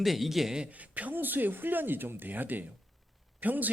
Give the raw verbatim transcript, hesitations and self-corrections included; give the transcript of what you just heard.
근데 이게 평소에 훈련이 좀 돼야 돼요. 평소에.